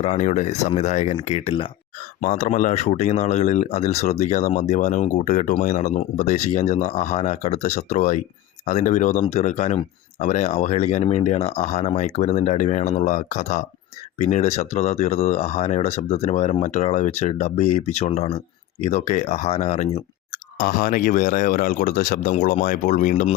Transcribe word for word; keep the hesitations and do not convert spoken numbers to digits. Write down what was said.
റാണിയുടെ സംവിധായകൻ കേട്ടില്ല. മാത്രമല്ല, ഷൂട്ടിംഗ് നാളുകളിൽ അതിൽ ശ്രദ്ധിക്കാതെ മദ്യപാനവും കൂട്ടുകെട്ടുമായി നടന്നു. ഉപദേശിക്കാൻ ചെന്ന അഹാന കടുത്ത ശത്രുവായി. അതിന്റെ വിരോധം തീർക്കാനും അവരെ അവഹേളിക്കാനും വേണ്ടിയാണ് അഹാന മയക്കുമരുന്നിന്റെ അടിമയാണെന്നുള്ള കഥ. പിന്നീട് ശത്രുത തീർത്തത് അഹാനയുടെ ശബ്ദത്തിന് പകരം മറ്റൊരാളെ വെച്ച് ഡബ് ചെയ്യിപ്പിച്ചുകൊണ്ടാണ്. ഇതൊക്കെ അഹാന അറിഞ്ഞു. അഹാനയ്ക്ക് വേറെ ഒരാൾ കൊടുത്ത ശബ്ദം കുളമായപ്പോൾ വീണ്ടും.